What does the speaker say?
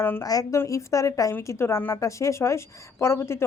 কারণ একদম ইফতারের টাইমে কিন্তু রান্নাটা শেষ হয়, পরবর্তীতে।